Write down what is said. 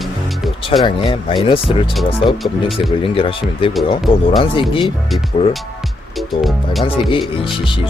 또 차량의 마이너스를 찾아서 검정색을 연결하시면 되고요. 또 노란색이 빗불, 또 빨간색이 ACC.